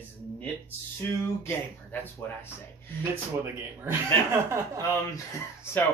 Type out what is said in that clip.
Nitsu Gamer. That's what I say. Nitsu the Gamer. So.